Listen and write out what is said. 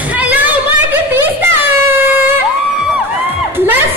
Hello, Monte Vista! Let's